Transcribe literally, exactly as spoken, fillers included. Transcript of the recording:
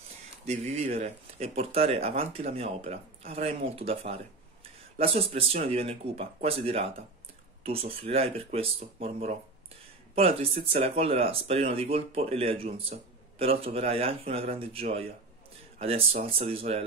Devi vivere e portare avanti la mia opera. Avrai molto da fare. La sua espressione divenne cupa, quasi adirata. Tu soffrirai per questo, mormorò. Poi la tristezza e la collera sparirono di colpo e lei aggiunse: però troverai anche una grande gioia. Adesso alzati, sorella.